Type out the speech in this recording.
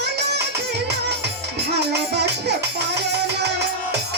কোনোদিনও ভালোবাসতে পারে না।